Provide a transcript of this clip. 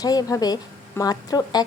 এভাবে মাত্র এক